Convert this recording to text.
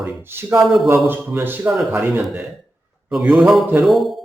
시간을 구하고 싶으면 시간을 가리면 돼. 그럼 이 형태로.